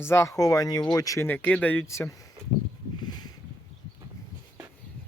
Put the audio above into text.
Заховані, в очі не кидаються.